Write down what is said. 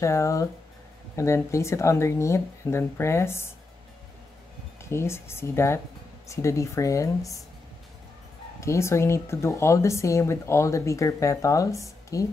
Shell, and then place it underneath and then press. Okay, so you see that? See the difference? Okay, so you need to do all the same with all the bigger petals. Okay.